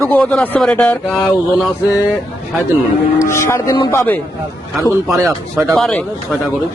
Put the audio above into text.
ওজন আসতে পারে এটার? এটা ওজন আছে 3.5 মণ। 3.5 মণ পাবে? 3.5 পারে আছে, 6টা পারে। 6টা করে।